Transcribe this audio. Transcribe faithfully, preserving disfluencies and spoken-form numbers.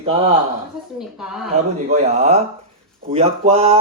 하셨습니까? 답은 이거야. 구약과.